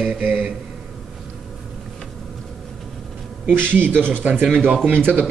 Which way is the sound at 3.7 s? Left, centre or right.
Right.